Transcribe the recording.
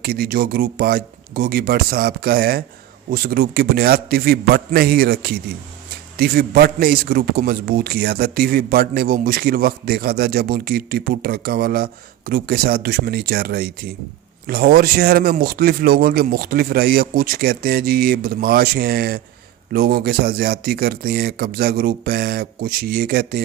थी। जो ग्रुप आज गोगी भट्ट साहब का है, उस ग्रुप की बुनियाद तीफ़ी भट्ट ने ही रखी थी। तीफ़ी भट्ट ने इस ग्रुप को मजबूत किया था। तीफ़ी भट्ट ने वो मुश्किल वक्त देखा था जब उनकी टीपू ट्रका वाला ग्रुप के साथ दुश्मनी चल रही थी। लाहौर शहर में मुख्तलिफ़ लोगों के मुख्तलिफ़ राय है। कुछ कहते हैं जी ये बदमाश हैं, लोगों के साथ ज़्यादती करते हैं, कब्ज़ा ग्रुप हैं। कुछ ये कहते हैं।